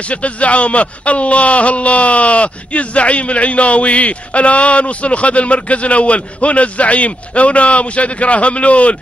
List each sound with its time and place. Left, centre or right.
0.0 s speech: left